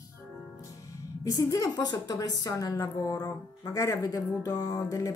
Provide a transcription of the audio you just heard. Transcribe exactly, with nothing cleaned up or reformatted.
Vi sentite un po' sotto pressione al lavoro, magari avete avuto delle